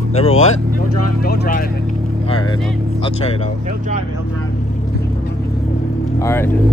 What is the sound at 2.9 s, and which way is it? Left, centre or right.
Speech, left.